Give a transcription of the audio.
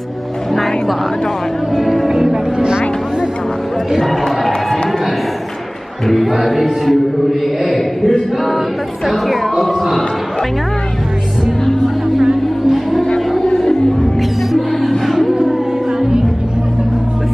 9 o'clock. Dot. 9 on the dot. 358 0 AA. Here's Oh, that's so cute. Coming up.